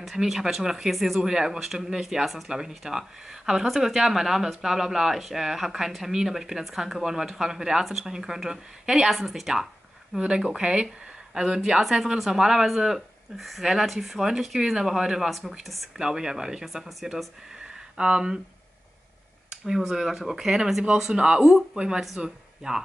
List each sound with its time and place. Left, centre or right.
0.0 s speech: centre
16.0 s speech: centre
17.9 s speech: centre
19.5 s a sound: centre
19.8 s speech: centre